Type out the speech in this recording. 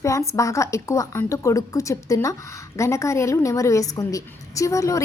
Fans బాగా ఎక్కువ అంటూ కొడుక్కు చెప్తున్న ఘనకార్యాలు నెమరు వేసుకుంది. చివర్లో.